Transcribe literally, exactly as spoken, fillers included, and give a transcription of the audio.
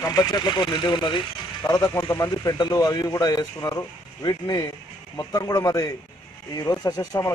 కంప చెట్లతో నిండి ఉన్నది. తర్వాత కొంతమంది పెంటలు అవి కూడా వేసుకున్నారు. వీటిని మొత్తం కూడా మరి ఈ రోజు సస్యశ్యామల.